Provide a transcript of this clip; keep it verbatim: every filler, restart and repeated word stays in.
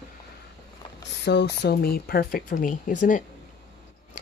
So, so me. Perfect for me, isn't it?